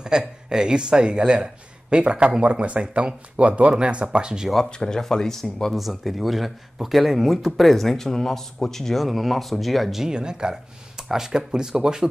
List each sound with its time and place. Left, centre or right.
0.0 s speech: centre
4.6 s speech: centre
10.0 s speech: centre